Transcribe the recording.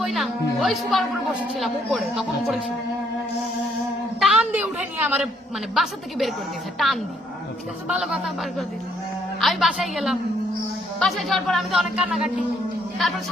ওই না, ওই সুপার উপরে বসেছিলাম, উপরে, তখন উপরে ছিল। টান দিয়ে উঠে নিয়ে আমার মানে বাসা থেকে বের করে দিয়েছে, টান দিয়ে। ঠিক আছে, ভালো কথা, বার করে দিয়েছে। আমি বাসায় গেলাম। বাসায় যাওয়ার পর আমি তো অনেক কান্নাকাটি। তারপর।